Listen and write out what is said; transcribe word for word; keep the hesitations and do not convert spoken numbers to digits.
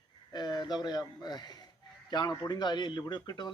എന്താ പറയുക, ചാണകപ്പൊടിയും കാര്യം എല്ലുപൊടിയും ഒക്കെ ഇട്ട്.